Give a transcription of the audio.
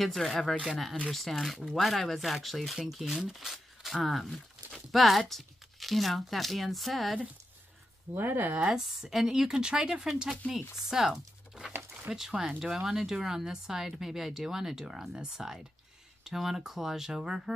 Kids are ever going to understand what I was actually thinking. But, you know, that being said, let us, and you can try different techniques. So which one? Do I want to do her on this side? Maybe I do want to do her on this side. Do I want to collage over her?